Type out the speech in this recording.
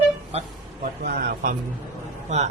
วัดว่าความ ว่า